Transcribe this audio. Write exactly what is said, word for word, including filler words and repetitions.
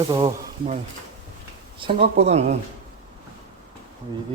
그래도 뭐 생각보다는 이게.